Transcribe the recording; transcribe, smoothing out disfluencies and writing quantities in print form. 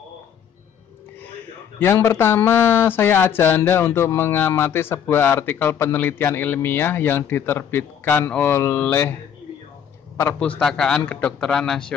Yang pertama, saya ajak Anda untuk mengamati sebuah artikel penelitian ilmiah yang diterbitkan oleh Perpustakaan Kedokteran Nasional.